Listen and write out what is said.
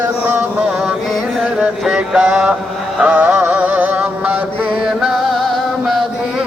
মুমিনের ঠিকানা মদিনা।